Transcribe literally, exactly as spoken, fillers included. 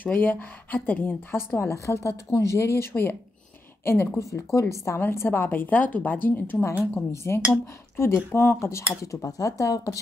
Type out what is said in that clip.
شوية حتى لين تحصلوا على خلطه تكون جارية شوية. أنا الكل في الكل استعملت سبعة بيضات، وبعدين أنتم عينكم ميزانكم، tout dépend قداش حطيتوا بطاطا وقداش.